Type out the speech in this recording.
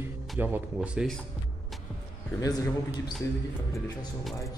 Já volto com vocês. Firmeza? Já vou pedir pra vocês aqui, família, deixar seu like.